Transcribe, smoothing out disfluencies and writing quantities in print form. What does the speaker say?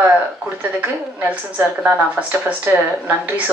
கொடுத்ததுக்கு நெல்சன் சாருக்கு தான் நான் ஃபஸ்ட்டு ஃபஸ்ட்டு நன்றி.